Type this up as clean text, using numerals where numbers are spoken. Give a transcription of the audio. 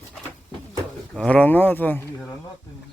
Граната. Дві гранати.